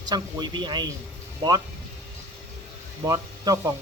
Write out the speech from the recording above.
ช่างกุย PI บอส เจ้าของ